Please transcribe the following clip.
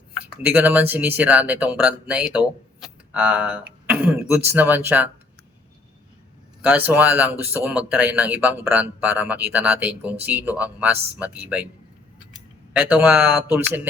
Hindi ko naman sinisiraan itong brand na ito. Goods naman siya. Kaso nga lang, gusto kong mag-try ng ibang brand para makita natin kung sino ang mas matibay. Ito nga Toolsen.